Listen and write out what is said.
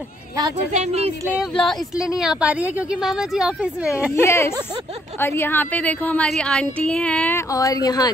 Thakur family इसलिए नहीं आ पा रही है क्योंकि मामा जी ऑफिस में है। यस। और यहाँ पे देखो हमारी आंटी हैं और यहाँ।